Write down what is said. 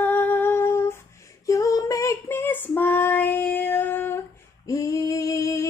You make me smile.